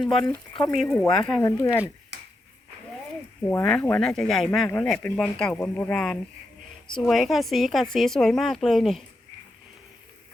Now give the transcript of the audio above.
บอลเขามีหัวค่ะเพื่อนๆ หัวน่าจะใหญ่มากแล้วแหละเป็นบอลเก่าบอลโบราณ สวยค่ะสีกัดสีสวยมากเลยนี่